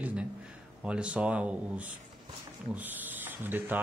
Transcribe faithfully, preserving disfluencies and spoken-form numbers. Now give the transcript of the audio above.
né? Olha só os, os, os detalhes.